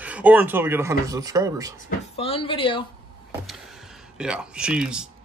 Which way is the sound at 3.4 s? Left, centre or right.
Centre.